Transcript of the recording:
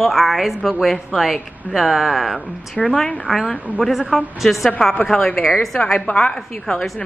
Eyes, but with like the tear line, island, what is it called? Just to pop a color there. So I bought a few colors and